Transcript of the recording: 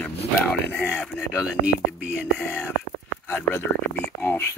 About in half, and it doesn't need to be in half. I'd rather it to be offset.